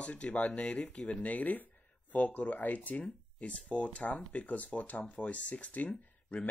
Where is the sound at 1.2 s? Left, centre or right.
Left.